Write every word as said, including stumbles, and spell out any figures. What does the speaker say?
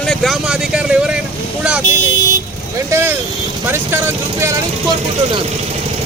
గ్రామ అధికారులు ఎవరైనా కూడా దీన్ని వెంటనే పరిష్కారం చూపించాలని కోరుకుంటున్నాను.